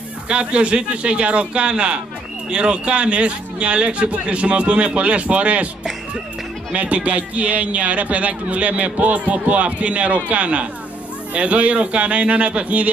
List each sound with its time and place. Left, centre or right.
0.3 s speech: right
6.7 s speech: right